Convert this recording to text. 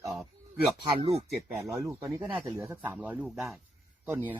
เกือบพันลูก700-800ลูก ตอนนี้ก็น่าจะเหลือสัก300ลูกได้ ต้นนี้นะ